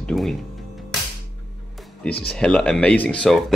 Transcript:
Doing. This is hella amazing. So